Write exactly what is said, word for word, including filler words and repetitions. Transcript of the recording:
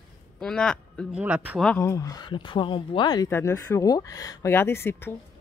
On a, bon, la poire, hein, la poire en bois, elle est à neuf euros. Regardez ces pots.